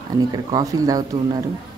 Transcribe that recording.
అని ఇక్కడ కాఫీలు తాగుతూ ఉన్నారు.